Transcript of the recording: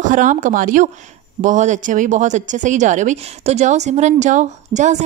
हराम कमा रही हो। बहुत अच्छे भाई, बहुत अच्छे, सही जा रहे हो भाई। तो जाओ सिमरन, जाओ जा।